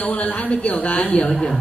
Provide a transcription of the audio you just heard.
องค์ละล้านไม่เกี่ยวกัน ไม่เกี่ยวไม่เกี่ยว